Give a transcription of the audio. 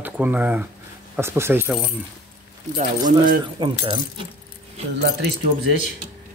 Cu un, a spus aici un... Da, un ten. La 380.